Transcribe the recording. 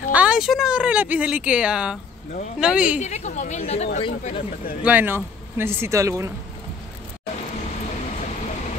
Ay, yo no agarré lápiz del Ikea. No vi. Tiene como 1000, no te preocupes. Bueno, necesito alguno.